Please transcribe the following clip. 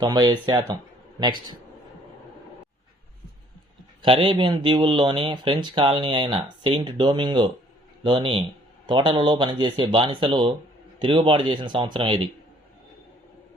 95%. Next, Caribbean దీవుల్లోని French colony అయిన Saint డొమింగోలోని తోటలలో పనిచేసే బానిసలు తిరుగుబాటు చేసిన సంవత్సరం ఏది?